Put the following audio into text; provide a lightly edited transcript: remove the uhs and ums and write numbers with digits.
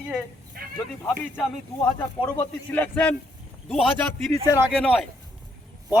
যদি ভাবি যে আমি 2000 পরবর্তী সিলেকশন 2030-এর আগে নয়।